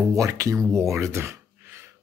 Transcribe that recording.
Working World.